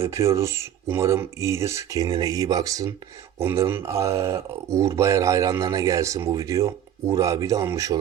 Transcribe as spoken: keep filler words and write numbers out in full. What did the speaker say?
Öpüyoruz. Umarım iyidir. Kendine iyi baksın. Onların aa, Uğur Bayar hayranlarına gelsin bu video. Uğur abi de anmış olalım.